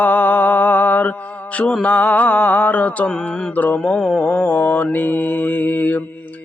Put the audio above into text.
সোনার চন্দ্রমণি।